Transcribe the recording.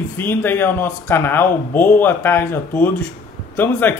Bem-vindo aí ao nosso canal, boa tarde a todos. Estamos aqui.